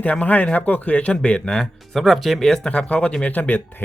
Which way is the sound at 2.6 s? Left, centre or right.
Left.